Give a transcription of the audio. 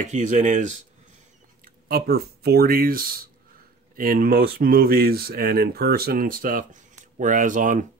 He's in his upper 40s in most movies and in person and stuff, whereas on